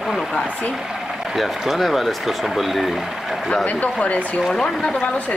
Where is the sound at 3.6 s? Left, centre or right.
Left.